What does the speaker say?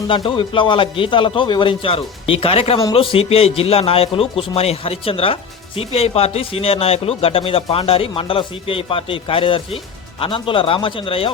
ఉందంటూ విప్లవాల గీతాలతో వివరించారు. ఈ కార్యక్రమంలో సిపిఐ జిల్లా నాయకులు కుసుమని హరిశ్చంద్ర, CPI party senior నాయకులు గడ్డమీద పాండారి, మండల సిపిఐ పార్టీ కార్యదర్శి అనంతుల రామచంద్రయ్య,